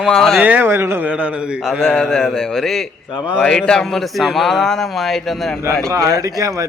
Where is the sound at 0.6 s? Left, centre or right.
Right.